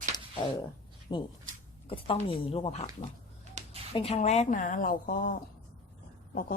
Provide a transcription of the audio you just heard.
เออ นี่ ก็จะต้องมีลูกมะพร้าวเนาะ เป็นครั้งแรกนะ เราก็